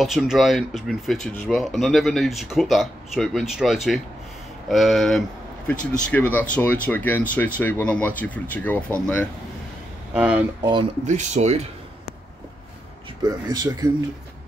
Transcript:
Bottom drain has been fitted as well, and I never needed to cut that, so it went straight in. Fitted the skimmer that side, so again CT1, I'm waiting for it to go off on there. And on this side, just bear me a second.